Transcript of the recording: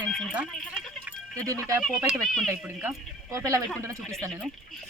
Friends, ఇంకా దీన్ని పోపు అయితే పెట్టుకుంటా ఇప్పుడు. ఇంకా పోపు ఎలా పెట్టుకుంటానో చూపిస్తాను నేను.